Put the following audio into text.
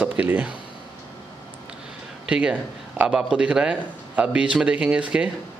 सबके लिए, ठीक है। अब आपको दिख रहा है, अब बीच में देखेंगे इसके।